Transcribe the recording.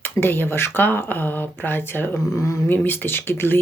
Де є важка праця, містить шкідливі.